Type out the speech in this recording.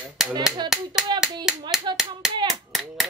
តែធ្វើទូចទូចទីមកធ្វើធំពេក។